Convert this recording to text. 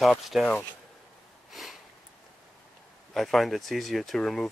Tops down. I find it's easier to remove.